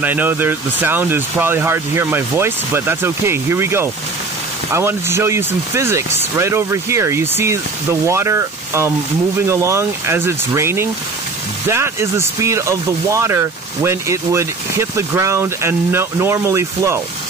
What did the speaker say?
I know the sound is probably hard to hear my voice, but that's okay. Here we go. I wanted to show you some physics right over here. You see the water moving along as it's raining? That is the speed of the water when it would hit the ground and normally flow.